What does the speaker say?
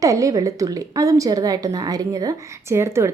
അല്ലി വെളുത്തുള്ളി അതും ചെറുതായിട്ടൊന്ന് അരിഞ്ഞത് ചേർത്ത്.